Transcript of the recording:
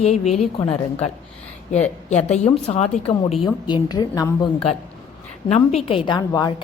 வெளிக்கொணருங்கள். எதையும் சாதிக்க முடியும் என்று நம்புங்கள். நம்பிக்கைதான் வாழ்க்கை.